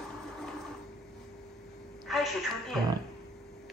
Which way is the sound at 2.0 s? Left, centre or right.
Centre.